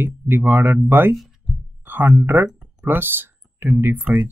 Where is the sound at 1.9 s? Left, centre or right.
Right.